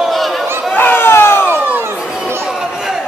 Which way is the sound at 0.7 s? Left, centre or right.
Left.